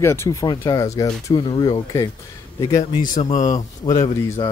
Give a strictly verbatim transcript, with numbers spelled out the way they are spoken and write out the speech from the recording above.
Got two front tires, guys, two in the rear. Okay. They got me some, uh, whatever these are.